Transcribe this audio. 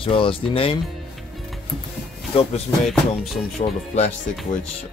As well as the name. The top is made from some sort of plastic which